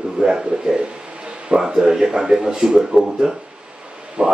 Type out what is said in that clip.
De werkelijkheid. Want je kan dingen sugarcoaten. Maar